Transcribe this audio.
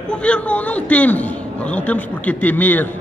O governo não teme, nós não temos por que temer.